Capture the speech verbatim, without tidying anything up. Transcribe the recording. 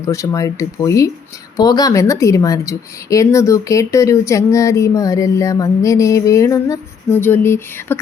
സന്തോഷമായിട്ട് പോയി പോകാമെന്ന് തീരുമാനിച്ചു. എന്നതു കേട്ടൊരു ചങ്ങാതിമാരെല്ലാം അങ്ങനെ വേണമെന്നു ചൊല്ലി. അപ്പം.